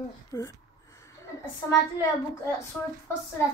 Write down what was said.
سمعت له أبوك سورة فصلت.